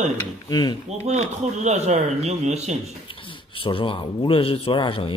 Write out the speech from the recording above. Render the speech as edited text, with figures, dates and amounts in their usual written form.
问你，我朋友投资这事儿，你有没有兴趣？说实话，无论是做啥生意。